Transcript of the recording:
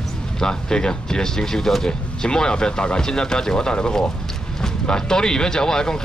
来，加起，一个先收掉者，先莫后壁大概真正拼者，我等下欲货。来，倒你欲食，我来讲。